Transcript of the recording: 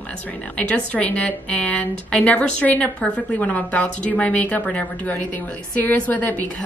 Mess right now. I just straightened it, and I never straighten it perfectly when I'm about to do my makeup or never do anything really serious with it because